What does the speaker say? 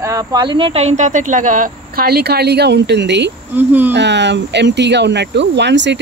Pollinate అయిన తర్వాత ఇట్లాగా ఖాళీ ఖాళీగా ఉంటుంది, ఎంటీగా ఉన్నట్టు. Once it